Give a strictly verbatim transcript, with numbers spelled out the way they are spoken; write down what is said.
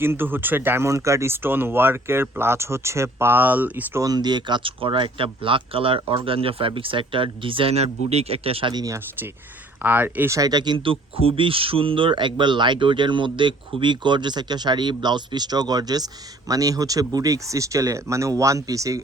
কিন্তু হচ্ছে diamond cut stone ওয়ার্কের প্লাস হচ্ছে পার্ল স্টোন দিয়ে কাজ করা একটা black colour organza fabrics একটা ডিজাইনার বুটিক একটা শাড়ি নিয়ে আসছি। আর এই শাড়িটা কিন্তু খুবই সুন্দর, একবার লাইট ওয়েটের মধ্যে খুবই গর্জেস একটা শাড়ি, ব্লাউজ পিসটাও গর্জেস, মানে হচ্ছে বুটিক স্টাইলে, মানে ওয়ান পিস।